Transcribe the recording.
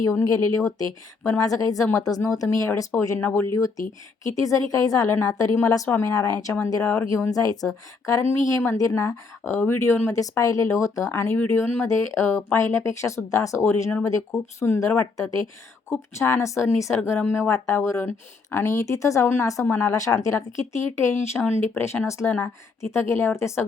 येऊन गेलेले होते, पण माझं काही जमतच नव्हतं. मी यावेळेस फौजींना बोलली होती, किती जरी काही झालं ना तरी मला स्वामीनारायणाच्या मंदिरावर घेऊन जायचं, कारण मी हे मंदिर ना व्हिडिओमध्येच पाहिलेलं होतं आणि व्हिडिओमध्ये पाहिल्यापेक्षासुद्धा असं ओरिजिनलमध्ये खूप सुंदर वाटतं ते. खूप छान असं निसर्गरम्य वातावरण आणि तिथं जाऊन ना असं मनाला शांती लागते. कितीही टेन्शन डिप्रेशन असलं ना तिथं गेल्यावर ते सगळं.